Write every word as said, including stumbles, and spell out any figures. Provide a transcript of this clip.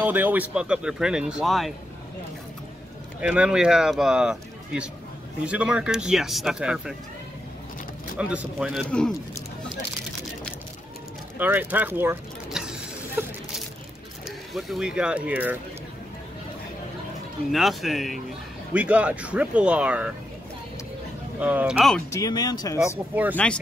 Oh, they always fuck up their printings. Why? And then we have uh, these. Can you see the markers? Yes, that's okay. Perfect. I'm disappointed. All right, Pack War. What do we got here? Nothing. We got Triple R. Um, oh, Diamantes. Aqua Force. Nice.